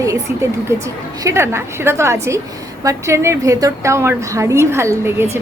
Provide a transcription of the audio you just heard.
এসিতে ঢুকেছি সেটা না, সেটা তো আছেই, বাট ট্রেনের ভেতরটাও আমার ভারী ভালো লেগেছে।